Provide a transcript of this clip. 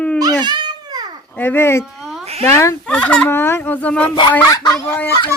Evet. Ben o zaman bu ayakları.